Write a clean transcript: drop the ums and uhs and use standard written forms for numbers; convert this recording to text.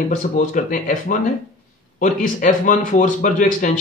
पर सपोज करते हैं F1 है और इस F1 force पर जो एक्सटेंशन।